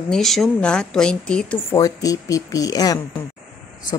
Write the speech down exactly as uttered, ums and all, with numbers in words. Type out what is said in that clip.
Magnesium na twenty to forty P P M. So,